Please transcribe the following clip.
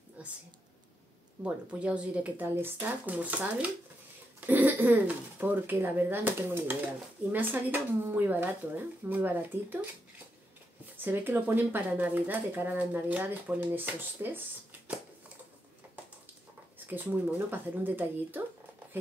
Así. Bueno, pues ya os diré qué tal está, cómo sabe, porque la verdad no tengo ni idea. Y me ha salido muy barato, ¿eh? Muy baratito. Se ve que lo ponen para Navidad, de cara a las Navidades ponen estos tés. Es que es muy mono para hacer un detallito.